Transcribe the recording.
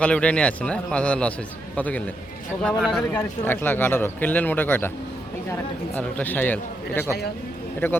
সকালে উঠে নিয়ে আসছে না, 5,000 লস হয়েছে। কত কিনলেন? 1,18,000। কিনলেন মোটে কয়টা? আর একটা সাইয়াল। এটা কত? এটা কত?